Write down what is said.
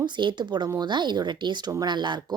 சேர்த்து போடும் போது தான் இதோட டேஸ்ட் ரொம்ப நல்லாயிருக்கும்.